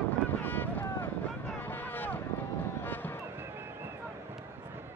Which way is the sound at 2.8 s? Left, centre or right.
Left.